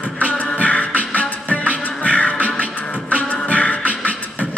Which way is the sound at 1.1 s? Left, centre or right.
Left.